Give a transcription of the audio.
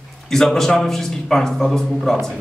I zapraszamy wszystkich Państwa do współpracy.